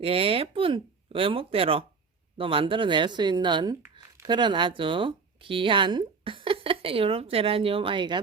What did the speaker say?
예쁜 외목대로 또 만들어낼 수 있는 그런 아주 귀한 유럽 제라늄 아이가.